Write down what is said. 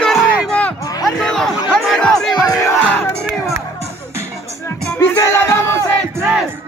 Arriba, arriba, arriba, arriba, arriba, arriba. Y se la damos en 3.